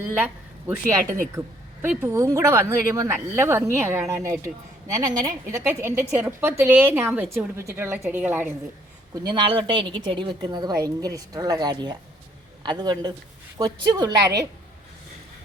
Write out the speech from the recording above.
നല്ല ബുഷിയായിട്ട് നിൽക്കും. അപ്പോൾ ഈ പൂവും കൂടെ വന്നു കഴിയുമ്പോൾ നല്ല ഭംഗിയാണ് കാണാനായിട്ട്. ഞാനങ്ങനെ ഇതൊക്കെ എന്റെ ചെറുപ്പത്തിലേ ഞാൻ വെച്ച് പിടിപ്പിച്ചിട്ടുള്ള ചെടികളാണിത്. കുഞ്ഞുനാൾ തൊട്ടേ എനിക്ക് ചെടി വെക്കുന്നത് ഭയങ്കര ഇഷ്ടമുള്ള കാര്യമാണ്. അതുകൊണ്ട് കൊച്ചു പിള്ളേരെ.